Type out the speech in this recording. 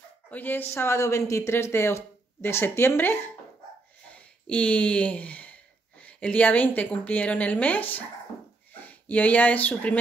Hoy es sábado 23 de septiembre y el día 20 cumplieron el mes y hoy ya es su primer